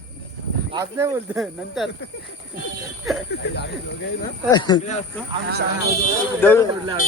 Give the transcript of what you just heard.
आज नाही बोलतोय, नंतर.